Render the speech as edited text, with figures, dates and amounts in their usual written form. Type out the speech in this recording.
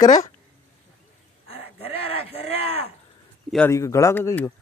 करे? अरे घरे रे, घरे। यार, ये गला का कई हो?